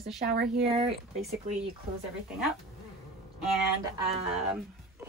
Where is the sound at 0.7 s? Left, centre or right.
Centre.